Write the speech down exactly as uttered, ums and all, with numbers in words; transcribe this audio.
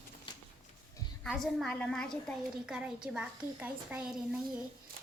अजून मला माझी तयारी करायची बाकी, काहीच तयारी नाही आहे.